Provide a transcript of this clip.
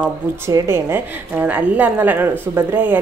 ബുച്ചയുടെയാണ്. എല്ലാം നല്ല സുഭദ്ര.